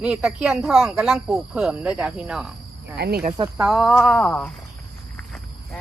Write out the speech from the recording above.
นี่ตะเคียนทองกำลังปลูกเพิ่มด้วยจ้ะพี่น้อง อันนี้ก็สตอ